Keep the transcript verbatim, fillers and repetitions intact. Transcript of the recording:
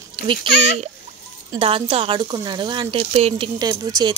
విక్కీ దాంతో ఆడుకున్నాడు, అంటే painting type చేతి.